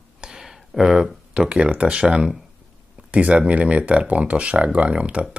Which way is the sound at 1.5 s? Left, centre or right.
Right.